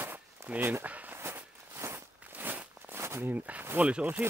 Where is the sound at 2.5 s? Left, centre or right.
Right.